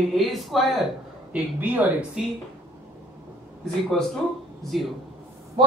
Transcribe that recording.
ए square, एक B और एक c is equal to 0।